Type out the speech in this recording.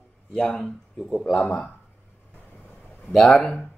yang cukup lama. Dan